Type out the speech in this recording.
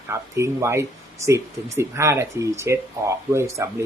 ครับทิ้งไว้ 10-15 นาทีเช็ดออกด้วยสำลี